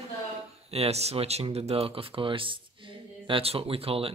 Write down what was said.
Yes, watching the dog, of course. That's what we call it.